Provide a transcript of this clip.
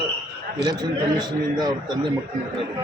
Election ಕಮಿಷನಿಂದ ಅವ್ರ ತಂದೆ ಮುಖ್ಯಮಂತ್ರಿ.